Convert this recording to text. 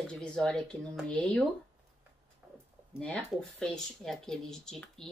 Divisória aqui no meio, né? O fecho é aquele de